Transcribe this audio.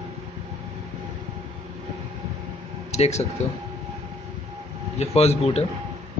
देख सकते हो ये फर्स्ट बूट है।